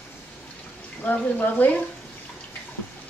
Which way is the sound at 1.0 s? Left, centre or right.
Left.